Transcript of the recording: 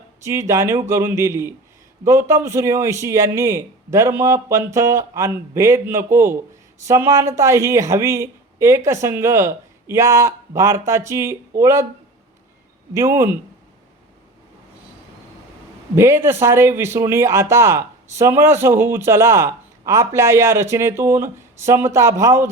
ची जाणीव करून दिली. गौतम सूर्यवंशी यांनी धर्म, पंथ आणि भेद नको, समानता ही हवी, एकसंघ या भारताची ओळख देऊन भेद सारे विसरुनी आता समरस होऊ चला, आपल्या या रचनेतून समताभाव.